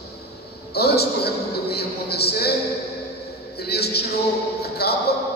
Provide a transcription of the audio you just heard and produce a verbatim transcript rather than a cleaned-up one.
Antes do redemoinho acontecer, Elias tirou a capa.